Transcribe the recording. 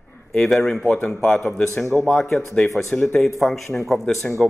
A very important part of the single market. They facilitate functioning of the single